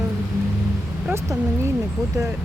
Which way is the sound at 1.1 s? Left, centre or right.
Right.